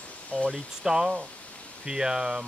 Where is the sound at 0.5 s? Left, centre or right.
Right.